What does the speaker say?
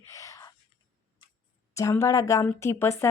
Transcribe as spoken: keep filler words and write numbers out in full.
જામવાળા ગામથી પસાર.